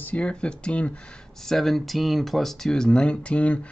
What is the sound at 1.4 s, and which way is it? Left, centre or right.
Speech, centre.